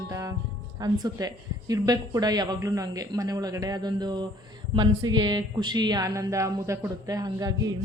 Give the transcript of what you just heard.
ಅಂತ ಅನಿಸುತ್ತೆ. ಇರಬೇಕು ಕೂಡ ಯಾವಾಗಲೂ ನನಗೆ ಮನೆ ಒಳಗಡೆ. ಅದೊಂದು ಮನಸ್ಸಿಗೆ ಖುಷಿ, ಆನಂದ, ಮುದ ಕೊಡುತ್ತೆ. ಹಾಗಾಗಿ.